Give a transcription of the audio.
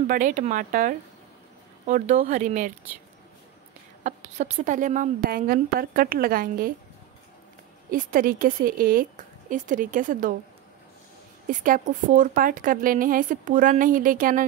बड़े टमाटर और 2 हरी मिर्च। अब सबसे पहले हम बैंगन पर कट लगाएंगे, इस तरीके से एक, इस तरीके से दो। इसके आपको 4 पार्ट कर लेने हैं, इसे पूरा नहीं लेके आना।